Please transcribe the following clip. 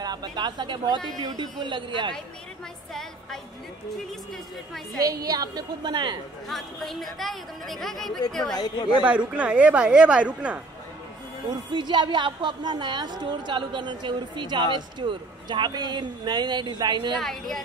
आप बता सके, बहुत ही ब्यूटीफुल लग रही है आज। I made it myself. I literally stitched it myself. ये आपने खुद बनाया है? हाँ, तो कहीं मिलता है ये? तुमने देखा है कहीं बिकते हुए? ए भाई रुकना, ए भाई, ए भाई रुकना। उर्फी जी, अभी आपको अपना नया स्टोर चालू करना चाहिए, उर्फी जावेद स्टोर, जहाँ पे ये नए नए डिजाइनर। आइडिया।